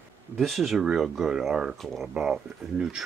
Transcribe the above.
This is a real good article about